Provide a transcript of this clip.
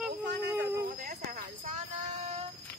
好翻咧就同我哋一齊行山啦。